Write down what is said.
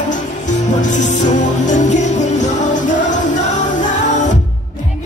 멈출 수 없는 기분. No, no, no, no.